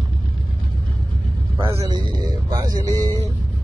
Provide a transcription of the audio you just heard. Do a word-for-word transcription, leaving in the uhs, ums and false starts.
Bye, Celine. Bye, Celine.